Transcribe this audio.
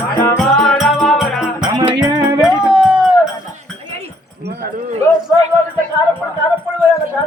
రామయ్య వేడిక. కారపొడి కారపొడి పోయాలి.